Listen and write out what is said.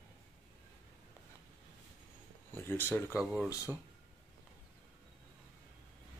మీకు ఇటు side cupboards.